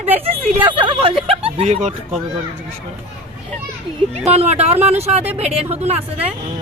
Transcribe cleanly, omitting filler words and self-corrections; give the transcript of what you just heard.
বেশি সিরিয়াস আর মজা। বিয়ে কবে করবে জিজ্ঞেস করো। মনুয়া ডঁর মানুষ অদে, বেডিয়াইন হদুন আছে দে।